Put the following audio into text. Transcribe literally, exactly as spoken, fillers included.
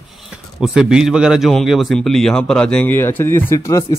उससे बीज वगैरह जो होंगे वो सिंपली यहाँ पर आ जाएंगे। अच्छा जी, सिट्रस।